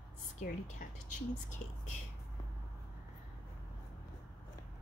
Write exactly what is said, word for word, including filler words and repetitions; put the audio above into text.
Scaredy Cat Cheesecake.